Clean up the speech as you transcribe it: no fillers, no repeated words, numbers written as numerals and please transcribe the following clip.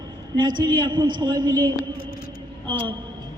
Naturally এখন সবাই মিলে।